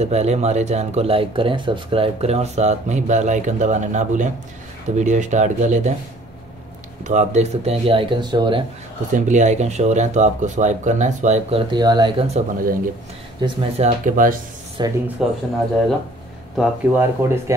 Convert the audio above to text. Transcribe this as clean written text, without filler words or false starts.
से पहले हमारे चैनल को लाइक करें, सब्सक्राइब करें और साथ में ही बेल आइकन दबाना ना भूलें। तो वीडियो स्टार्ट कर लेते हैं। तो आप देख सकते हैं कि आइकन शो हो रहे हैं, तो simply icon show हो रहे हैं तो आपको स्वाइप करना है। स्वाइप करते ही वाला आइकन ओपन हो जाएंगे, जिसमें से आपके पास सेटिंग्स का ऑप्शन आ जाएगा। तो आप QR code scan.